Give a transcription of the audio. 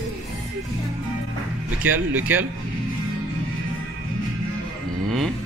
Lequel? Lequel?